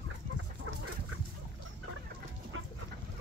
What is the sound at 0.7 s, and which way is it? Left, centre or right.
Chicken, right.